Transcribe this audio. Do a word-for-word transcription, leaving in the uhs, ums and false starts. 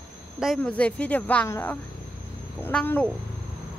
Đây một rễ phi điệp vàng nữa cũng đang nụ.